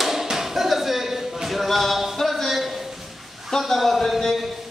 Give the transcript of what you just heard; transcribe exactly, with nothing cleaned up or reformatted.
Sentarse. No hicieron nada. Pararse. Saltamos al frente.